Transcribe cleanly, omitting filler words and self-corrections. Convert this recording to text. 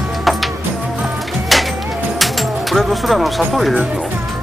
これどうする？砂糖入れるの？